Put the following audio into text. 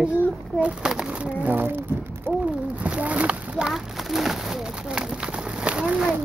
Eat crickets. No. Only them jack from memory.